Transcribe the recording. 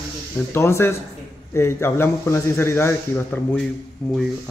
Entonces, hablamos con la sinceridad de que iba a estar muy, muy.